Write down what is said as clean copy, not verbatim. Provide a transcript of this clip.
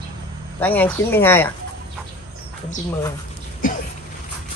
Tán ngang 92 ạ. 90.